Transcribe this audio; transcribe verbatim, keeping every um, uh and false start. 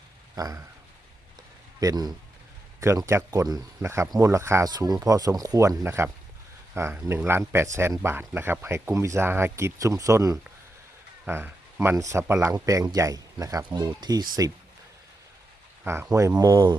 อ่า เป็น เครื่องจักรกลนะครับมูลค่าสูงพอสมควรนะครับ หนึ่งล้านแปดแสนบาทนะครับให้กลุ่มวิสาหกิจชุมชน อ่ามันสำปะหลังแปลงใหญ่นะครับหมู่ที่ สิบ อ่าห้วยโมง